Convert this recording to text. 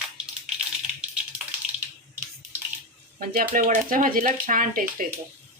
म्हणजे आपल्या वड्याच्या भाजीला छान टेस्ट येतो.